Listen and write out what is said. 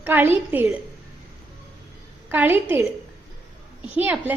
काळी तीळ. काळी तीळ ही आपल्या